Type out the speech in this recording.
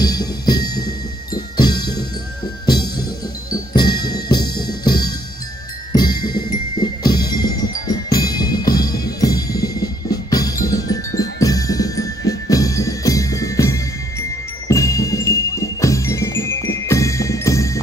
(no speech)